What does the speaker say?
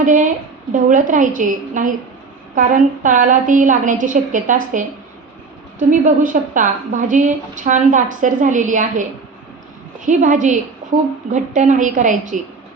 मध्ये ढवळत राहायची नाही, कारण तळाला ती लागण्याची शक्यता असते. तुम्ही बघू शकता, भाजी छान दाटसर झालेली आहे. ही भाजी खूप घट्ट नाही करायची.